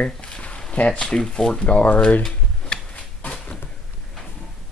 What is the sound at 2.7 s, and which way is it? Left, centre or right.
Tick-tock, left.